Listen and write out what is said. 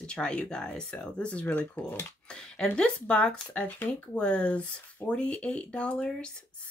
To try, you guys. So this is really cool. And this box, I think, was $48.